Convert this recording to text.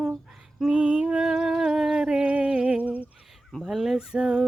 నీవారే బల.